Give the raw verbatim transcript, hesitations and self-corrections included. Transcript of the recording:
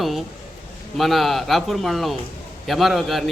మన రాపూర్ మండలం ఎంఆర్ఓ గారిని.